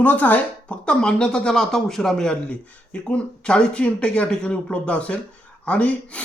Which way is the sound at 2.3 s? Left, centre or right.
Left.